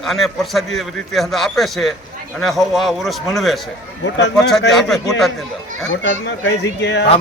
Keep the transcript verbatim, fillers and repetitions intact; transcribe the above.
આને પ્રસાદી રીતે અંદર આપે છે અને હવ આ ઉરસ મનાવે છે. પ્રસાદી આપે બોટાદની અંદર. બોટાદમાં કઈ જગ્યાએ?